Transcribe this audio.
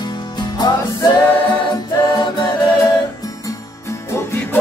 Asen temenen, O Kibuba.